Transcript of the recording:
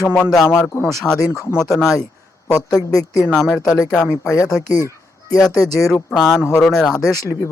সম্বন্ধে আমার কোনো স্বাধীন ক্ষমতা নাই। প্রত্যেক ব্যক্তির নামের তালিকা আমি পাইয়া থাকি। ইহাতে যেরূপ প্রাণ হরণের আদেশ।